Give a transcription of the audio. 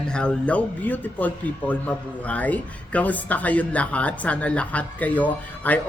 Hello, beautiful people, mabuhay! Kamusta kayong lahat? Sana lahat kayo ay